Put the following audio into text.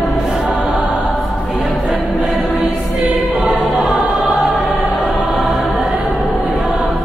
Quia tremeruisti.